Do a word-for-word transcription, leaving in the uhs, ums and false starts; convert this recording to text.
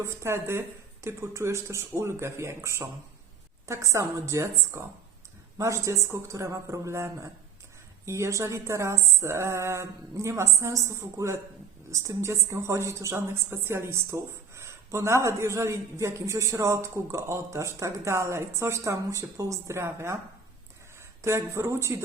Wtedy ty poczujesz też ulgę większą. Tak samo dziecko. Masz dziecko, które ma problemy. I jeżeli teraz e, nie ma sensu w ogóle z tym dzieckiem chodzić do żadnych specjalistów, bo nawet jeżeli w jakimś ośrodku go oddasz, tak dalej, coś tam mu się pouzdrawia, to jak wróci do